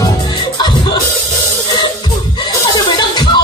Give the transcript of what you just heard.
啊，就袂当哭。